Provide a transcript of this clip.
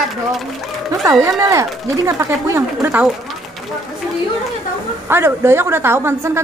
Dong. Lu tahu ya Mel ya? Jadi nggak pakai puyeng. Udah tahu? Oh, Doyok udah tahu, pantesan kan.